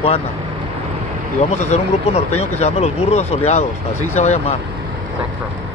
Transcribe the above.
Tijuana. Y vamos a hacer un grupo norteño que se llama Los Burros Asoleados, así se va a llamar. Exacto.